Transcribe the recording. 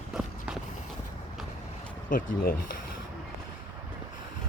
เปิดกี่โมง